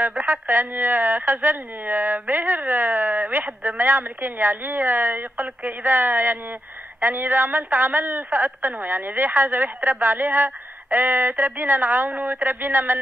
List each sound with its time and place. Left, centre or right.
0.0 s speech: right